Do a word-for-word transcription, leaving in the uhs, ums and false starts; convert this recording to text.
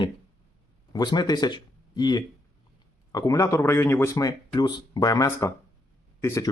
восьми тисяч і акумулятор в районі восьми, плюс Б М С тисяча.